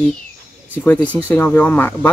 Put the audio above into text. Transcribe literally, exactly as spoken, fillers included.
cinquenta e cinco seria uma V O